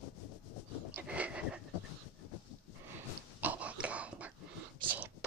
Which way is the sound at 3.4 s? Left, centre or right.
Centre.